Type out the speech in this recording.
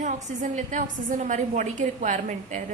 Oxygen लेते हैं, oxygen हमारी बॉडी की रिक्वायरमेंट है।